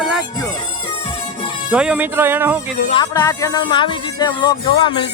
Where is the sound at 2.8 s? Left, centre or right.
Centre.